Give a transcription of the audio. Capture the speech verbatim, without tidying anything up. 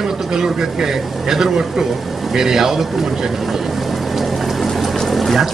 ಮತ್ತು ಕಲ್ಲುರ್ಕಕ್ಕೆ ಹೆದರುವಷ್ಟು ಬೇರೆ ಯಾವುದಕ್ಕೂ ಮನುಷ್ಯ ಹೆದರೋದಿಲ್ಲ. ಯಾಕೆ?